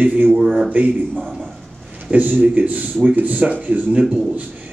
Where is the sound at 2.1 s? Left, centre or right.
Right.